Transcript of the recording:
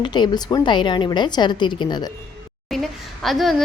2 table spoon തൈരാണ് ഇവിടെ ചേർത്തിരിക്കുന്നത്. പിന്നെ അതൊന്ന്